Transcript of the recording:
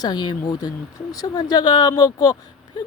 땅의 모든 풍성한 자가 먹고.